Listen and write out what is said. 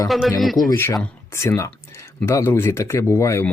Януковича ціна. Да, друзі, таке буває.